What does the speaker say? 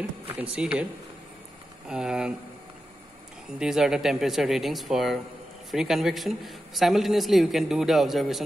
You can see here, these are the temperature readings for free convection. Simultaneously, you can do the observation.